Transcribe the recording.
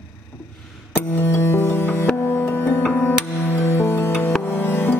(no speech)